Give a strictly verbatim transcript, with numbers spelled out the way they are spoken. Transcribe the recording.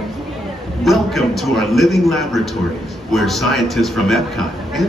Welcome to our living laboratories, where scientists from Epcot and